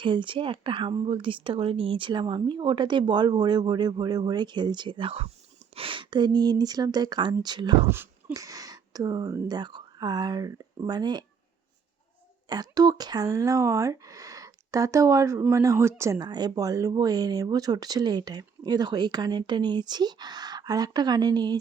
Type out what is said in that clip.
খেলছে। একটা হাম্বল দিস্তা করে নিয়েছিলাম আমি, ওটাতে বল ভরে ভরে ভরে ভরে খেলছে দেখো। তাই নিয়ে নিয়েছিলাম, তাই কাঁদছিল। তো দেখো, আর মানে এত খেলনা আর তাতেও আর মানে হচ্ছে না, এ বল নেবো এ নেবো, ছোটো ছেলে এটাই। এ দেখো এই কানেরটা নিয়েছি, আর একটা কানে নিয়েছি।